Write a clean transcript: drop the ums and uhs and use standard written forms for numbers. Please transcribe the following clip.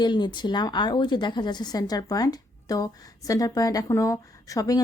নিচ্ছিলাম। আর ওই যে দেখা যাচ্ছে সেন্টার পয়েন্ট, তো সেন্টার পয়েন্ট এখনও শপিংয়ের।